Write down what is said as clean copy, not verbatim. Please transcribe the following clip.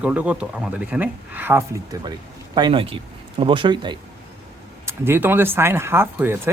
Equal to কত? আমাদের এখানে হাফ লিখতে পারি, তাই নয় কি? অবশ্যই তাই। যেহেতু আমাদের সাইন হাফ হয়েছে।